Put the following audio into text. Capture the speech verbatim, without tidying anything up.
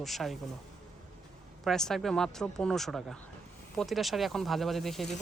শাড়িগুলো প্রাইস থাকবে মাত্র পনেরোশো টাকা। প্রতিটা শাড়ি এখন ভাজা ভাজা দেখিয়ে দিব।